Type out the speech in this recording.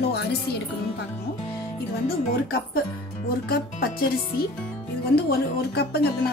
அரிசி எடுக்கணும்னு பார்க்கணும். இது வந்து ஒரு கப் பச்சரிசி. இது வந்து ஒரு கப்புங்கிறதுனால.